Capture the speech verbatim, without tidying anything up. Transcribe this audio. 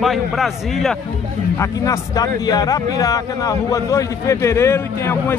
Bairro Brasília, aqui na cidade de Arapiraca, na rua dois de Fevereiro, e tem algumas